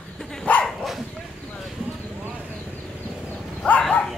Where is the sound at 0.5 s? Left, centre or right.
Left.